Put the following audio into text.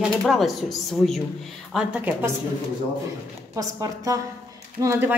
Я не брала свою, а таке Телефон взяла тоже? Паспорта. Ну, на дивані.